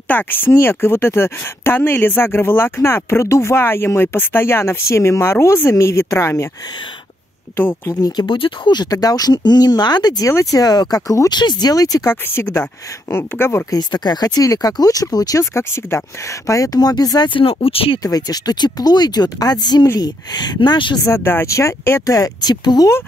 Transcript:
Так снег и вот это тоннель из агроволокна, продуваемый постоянно всеми морозами и ветрами, то клубнике будет хуже. Тогда уж не надо делать как лучше, сделайте как всегда. Поговорка есть такая. Хотели как лучше, получилось как всегда. Поэтому обязательно учитывайте, что тепло идет от земли. Наша задача – это тепло.